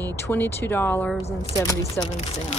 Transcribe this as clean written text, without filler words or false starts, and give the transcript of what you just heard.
$22.77.